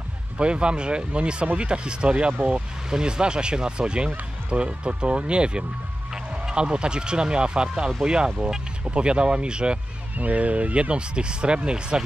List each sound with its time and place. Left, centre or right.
0.4 s speech: right
10.1 s speech: right